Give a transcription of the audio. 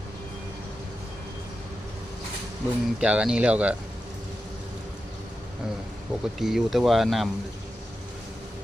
เบิ่งจากอันนี้แล้วก็ ปกติอยู่แต่ว่าน้ำ